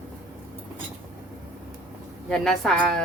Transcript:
ज्यांना.